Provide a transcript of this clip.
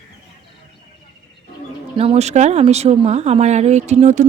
নমস্কার, আমি সৌমা। আমার আরও একটি নতুন